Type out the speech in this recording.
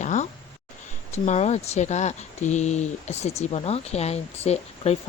အောင်ဒီမှာတော့ချက်ကဒီအစစ်ကြီးပေါ့နော်ခရိုင်စစ် grade.